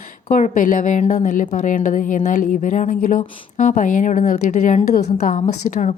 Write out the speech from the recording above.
കുഴപ്പമില്ല, വേണ്ടെന്നല്ലേ പറയേണ്ടത്. എന്നാൽ ഇവരാണെങ്കിലോ ആ പയ്യനെ ഇവിടെ നിർത്തിയിട്ട് 2 ദിവസം താമസിച്ചിട്ടാണ്.